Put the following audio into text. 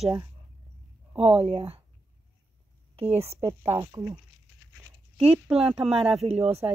Olha, que espetáculo. Que planta maravilhosa.